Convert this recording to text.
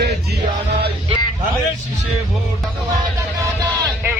জিয়া নাই, ধানের শীষে ভোট।